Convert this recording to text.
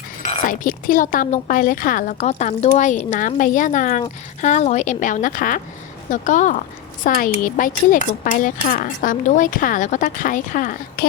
ใส่พริกที่เราตำลงไปเลยค่ะ แล้วก็ตามด้วยน้ำใบย่านาง 500 ml นะคะ แล้วก็ใส่ใบขี้เหล็กลงไปเลยค่ะ ตามด้วยค่ะ แล้วก็ตะไคร้ค่ะแค่